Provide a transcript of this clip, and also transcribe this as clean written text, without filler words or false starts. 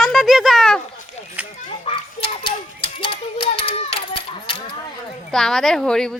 চান্দা দিয়ে যাও। তো আমাদের হরি।